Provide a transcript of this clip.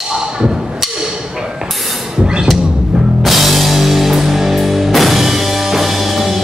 (no speech)